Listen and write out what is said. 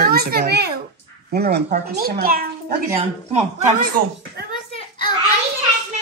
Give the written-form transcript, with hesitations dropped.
Where was the root? Remember when Parker's came out? Y'all get down. Come on, time for school. Where was the? Oh, I.